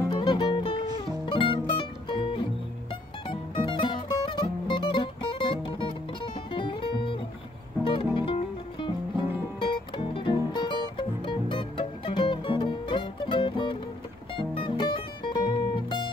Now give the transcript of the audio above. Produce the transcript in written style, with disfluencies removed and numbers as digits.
(no speech)